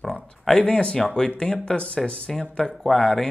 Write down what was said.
Pronto. Aí vem assim, ó, 80, 60, 40.